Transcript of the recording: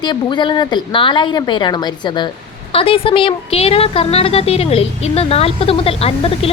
ഭൂചലനത്തിൽ 4000 പേരാണ് മരിച്ചത്. അതേസമയം കേരള കർണാടക തീരങ്ങളിൽ ഇന്ന് 40 മുതൽ 50 കിലോമീറ്റർ.